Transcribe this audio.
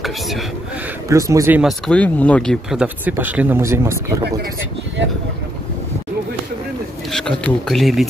Все. Плюс музей Москвы. Многие продавцы пошли на музей Москвы работать. Шкатулка лебедь.